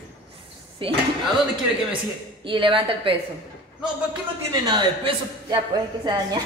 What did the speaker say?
Sí. ¿A dónde quiere que me siente? Y levanta el peso. No, ¿por qué no tiene nada de peso? Ya, pues es que se daña.